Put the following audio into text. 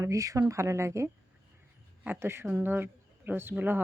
ভীষণ ভালো লাগে, এত সুন্দর রোজগুলো।